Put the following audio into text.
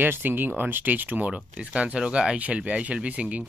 Singing on stage tomorrow. तो इसका answer होगा I shall be singing.